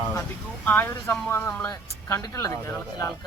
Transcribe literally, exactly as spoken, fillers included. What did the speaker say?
അധികവും ആ ഒരു സംഭവമാണ് നമ്മൾ കണ്ടിട്ടുള്ളത് കേരളത്തിലെ ആൾക്കാർ.